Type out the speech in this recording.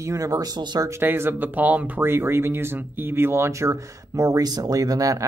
Universal search days of the Palm Pre, or even using EVLauncher more recently than that.